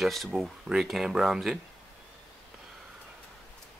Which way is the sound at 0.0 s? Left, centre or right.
Centre.